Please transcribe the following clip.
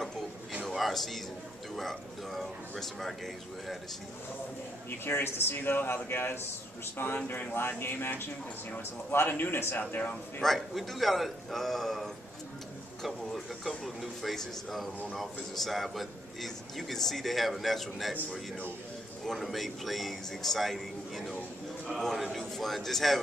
You know, our season throughout the rest of our games we'll have this season. Are you curious to see, though, how the guys respond during live game action? Because, you know, it's a lot of newness out there on the field. Right. We do got a couple of new faces on the offensive side, but you can see they have a natural knack for, you know, wanting to make plays exciting, you know, wanting to do fun, just having